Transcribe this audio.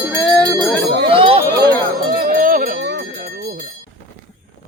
வேல் முருகனுக்கு.